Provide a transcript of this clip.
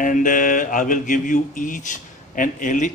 And I will give you each and